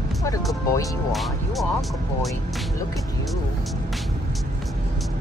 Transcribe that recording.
What a good boy you are. You are a good boy. Look at you.